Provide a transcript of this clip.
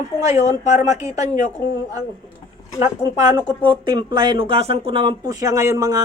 Po ngayon para makita nyo kung paano ko po timplahin. Hugasan ko naman po siya ngayon, mga.